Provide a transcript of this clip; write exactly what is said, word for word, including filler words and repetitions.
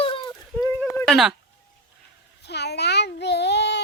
না। খেলাবে।